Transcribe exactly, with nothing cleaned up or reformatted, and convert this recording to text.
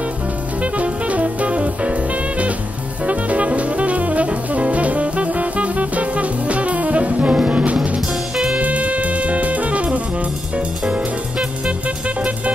(no speech)